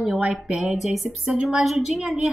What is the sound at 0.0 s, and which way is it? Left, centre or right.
A woman's voice, centre.